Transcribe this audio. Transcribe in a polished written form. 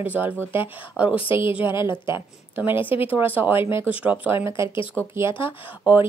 Dissolve होता है और उससे ये जो है ना लगता है। तो मैंने इसे भी थोड़ा सा ऑयल में, कुछ ड्रॉप्स ऑयल में करके इसको किया था। और।